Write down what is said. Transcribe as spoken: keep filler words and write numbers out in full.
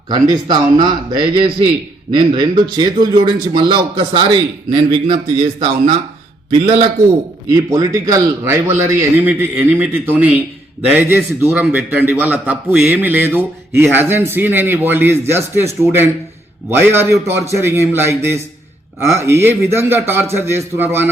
ఖండిస్తా ఉన్నా. దయచేసి నేను రెండు చేతులు జోడించి మళ్ళా ఒక్కసారి నేను విజ్ఞప్తి చేస్తా ఉన్నా, పిల్లలకు ఈ political rivalry, enmity ఎనిమిటీతోని దయచేసి దూరం పెట్టండి. వాళ్ళ తప్పు ఏమీ లేదు. He hasn't seen any world, he's just a student. Why are you torturing him like this? ఏ విధంగా టార్చర్ చేస్తున్నారు ఆయన?